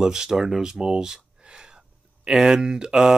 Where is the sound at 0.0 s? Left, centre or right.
Centre.